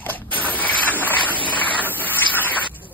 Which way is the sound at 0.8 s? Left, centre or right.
Right.